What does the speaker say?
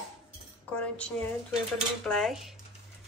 Konečně tu je první plech.